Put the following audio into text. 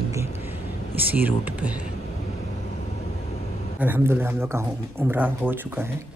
इसी रूट पे है। अल्हम्दुलिल्लाह हम लोग का उम्रा हो चुका है।